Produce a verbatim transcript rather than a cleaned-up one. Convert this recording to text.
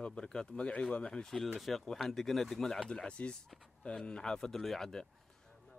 Barakaatu. Magacaygu waa Maxamed Shiilal Sheekh, waxaan deganahay degmada Cabdulcasiis, xaafadda Looyacadde.